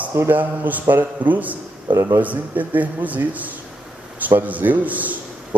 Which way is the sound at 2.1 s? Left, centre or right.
Right.